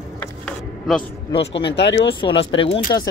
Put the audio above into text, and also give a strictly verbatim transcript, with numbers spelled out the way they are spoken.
Los, los comentarios o las preguntas.